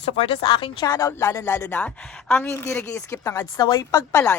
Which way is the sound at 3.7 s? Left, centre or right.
Left.